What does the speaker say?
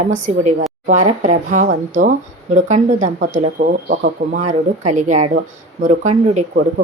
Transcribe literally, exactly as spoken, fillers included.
పరమశివుడి వర ప్రభావంతో మృకండు దంపతులకు ఒక కుమారుడు కలిగాడు. మృకండుడి కొడుకు.